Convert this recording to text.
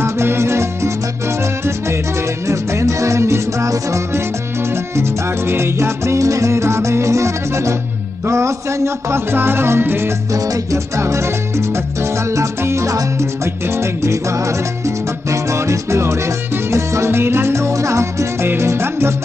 Vez de tenerte entre mis brazos, aquella primera vez. 12 años pasaron desde aquella tarde, gracias a la vida, hoy te tengo igual. No tengo ni flores, ni el sol ni la luna, pero en cambio.